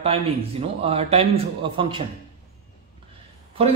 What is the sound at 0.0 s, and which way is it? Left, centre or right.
Speech, centre.